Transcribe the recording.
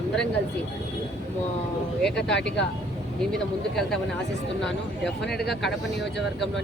అందరం కలిసి ఏకతాటిగా దీని మీద ముందుకెళ్తామని ఆశిస్తున్నాను. డెఫినెట్గా కడప నియోజకవర్గంలో.